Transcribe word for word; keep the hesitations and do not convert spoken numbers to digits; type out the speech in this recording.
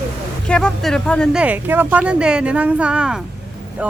케밥들을 파는데 케밥 파는 데에는 항상.